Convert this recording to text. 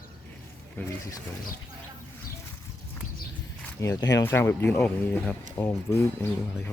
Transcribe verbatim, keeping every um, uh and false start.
ไปวีสวยๆครับ นี่เราจะให้น้องช้างแบบยืนอ้อมอย่างนี้นะครับอ้อมวืบอย่างนี้มาเลยครับ